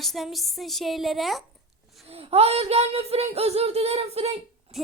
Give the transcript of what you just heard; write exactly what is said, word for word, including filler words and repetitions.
Başlamışsın şeylere. Hayır, gelme Frank, özür dilerim Frank.